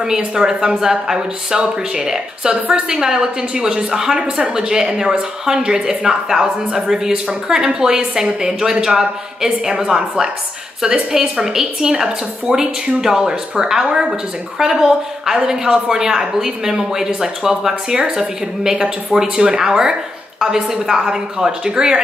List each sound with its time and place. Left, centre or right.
0.0 s a woman's voice: centre